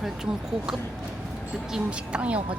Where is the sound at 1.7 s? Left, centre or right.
Centre.